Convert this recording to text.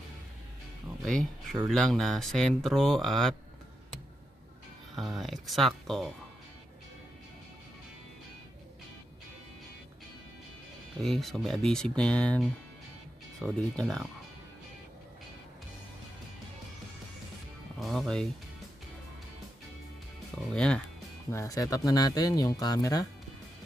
Okay, sure lang na sentro at eksakto. Okay, so may adhesive na yan. So, dikit nyo lang. Okay. So, yan na. Na-set up na natin yung camera.